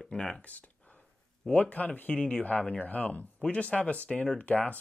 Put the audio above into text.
Next. What kind of heating do you have in your home? We just have a standard gas